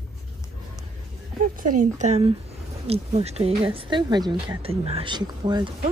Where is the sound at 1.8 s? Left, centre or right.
Centre.